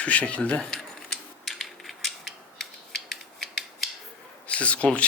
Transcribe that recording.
Şu şekilde. Siz kol.